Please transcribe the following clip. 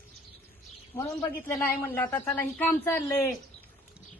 म्हणून बघितलं नाही. म्हणलं आता चला, ही काम चाललंय.